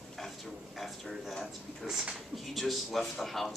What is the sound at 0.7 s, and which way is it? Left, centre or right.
Speech, centre.